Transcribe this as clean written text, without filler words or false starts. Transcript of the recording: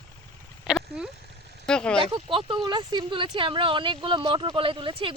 দেখো কতগুলো সিম তুলেছি আমরা, অনেকগুলো মটর কলাই তুলেছি।